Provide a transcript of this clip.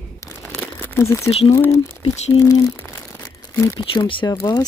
Затяжное печенье. Мы печемся о вас.